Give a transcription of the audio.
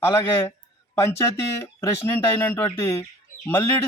అలాగే పంచాయతీ ప్రెసిడెంట్ అయినటువంటి మల్లిడి.